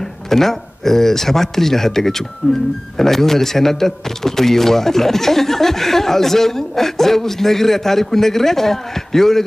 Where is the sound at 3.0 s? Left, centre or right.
Centre.